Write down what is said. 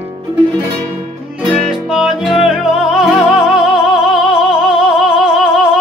Española.